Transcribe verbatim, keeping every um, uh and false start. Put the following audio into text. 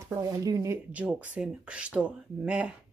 Pra ja lyni gjoksin kështu me.